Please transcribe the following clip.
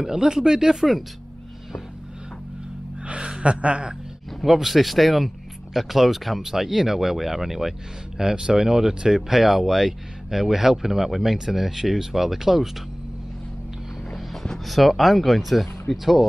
A little bit different. We're obviously staying on a closed campsite, you know where we are anyway. So in order to pay our way, we're helping them out with maintenance issues while they're closed. So I'm going to be taught.